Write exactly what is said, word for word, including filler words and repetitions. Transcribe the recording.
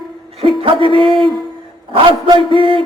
শিক্ষাজীবী, রাজনৈতিক।